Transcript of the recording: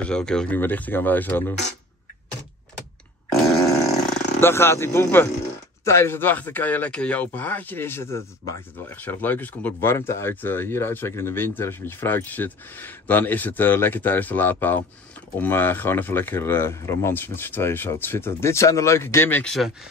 Dus elke keer als ik nu mijn richting aanwijzer aan doe, dan gaat hij poepen. Tijdens het wachten kan je lekker je open haartje inzetten. Dat maakt het wel echt zelf leuk. Dus er komt ook warmte uit hieruit, zeker in de winter. Als je met je vrouwtje zit, dan is het lekker tijdens de laadpaal om gewoon even lekker romans met z'n tweeën zo te zitten. Dit zijn de leuke gimmicks.